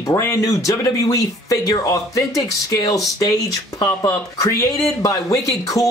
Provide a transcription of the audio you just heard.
Brand new WWE figure, authentic scale stage pop-up, created by Wicked Cool.